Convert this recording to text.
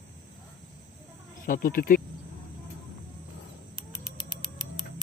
Satu titik.